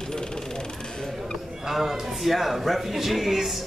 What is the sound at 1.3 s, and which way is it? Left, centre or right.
A man's voice, centre.